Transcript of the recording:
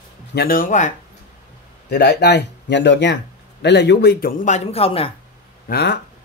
Nhận được không các bạn? Thì đấy, đây, nhận được nha. Đây là USB chuẩn 3.0 nè. Đó.